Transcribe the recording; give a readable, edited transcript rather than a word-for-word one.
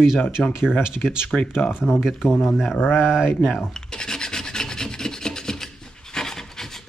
Squeeze out junk here has to get scraped off, and I'll get going on that right now.